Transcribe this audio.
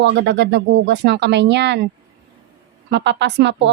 Agad-agad naghuhugas ng kamay niyan. Mapapasma po.